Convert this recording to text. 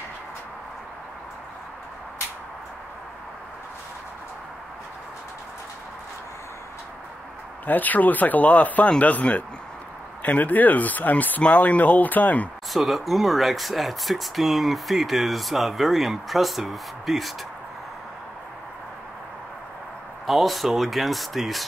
That sure looks like a lot of fun, doesn't it? And it is. I'm smiling the whole time. So the Umarex at 16 feet is a very impressive beast. Also against the